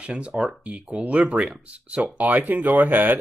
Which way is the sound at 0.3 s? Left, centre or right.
Right.